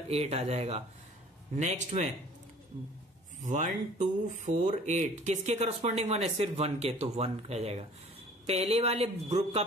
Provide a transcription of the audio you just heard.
8 आ जाएगा। नेक्स्ट में 1 2 4 8 किसके करस्पॉन्डिंग 1 है, सिर्फ 1 के, तो 1 आ जाएगा। पहले वाले ग्रुप का।